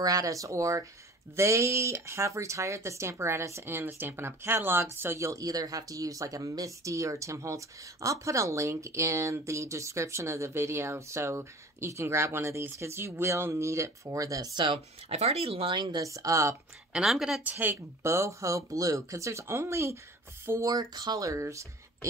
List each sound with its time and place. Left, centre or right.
0.0 s speech: right
1.3 s a woman's voice: right
5.2 s speech: right
16.0 s speech: right
16.9 s a woman's voice: centre
17.4 s a woman's voice: right
18.0 s speech: right
20.6 s speech: right
21.4 s speech: right